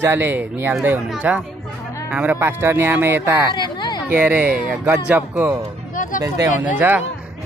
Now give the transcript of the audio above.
मजाले निहाल्दै हुनुहुन्छ। हाम्रो पास्टर नियामा यता के अरे गजबको बेच्दै हुनुहुन्छ।